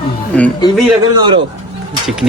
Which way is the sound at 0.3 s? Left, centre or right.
Centre.